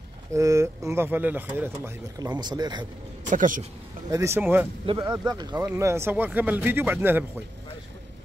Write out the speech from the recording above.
نظافة لا لا خيرات، الله يبارك، اللهم صل على الحبيب. سكر شوف هذه يسموها دقيقة نصور كمل الفيديو بعد نذهب خويا.